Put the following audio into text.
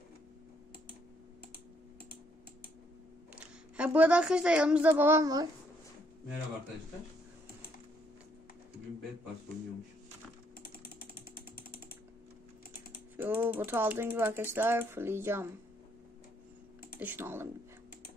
Ha, bu arada arkadaşlar yanımızda babam var. Merhaba arkadaşlar. Bugün Bed Wars oynuyormuşuz. Şu botu aldığım gibi arkadaşlar fırlayacağım. De şunu aldığım gibi.